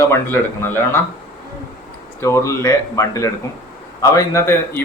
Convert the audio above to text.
ബണ്ടിലെടുക്കണം അല്ലേ അണ്ണാ? സ്റ്റോറിലെ ബണ്ടിലെടുക്കും. അപ്പൊ ഇന്നത്തെ ഈ